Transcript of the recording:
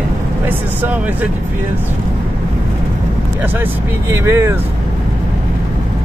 Com esse sol vai ser difícil. É só esse pinguinho mesmo.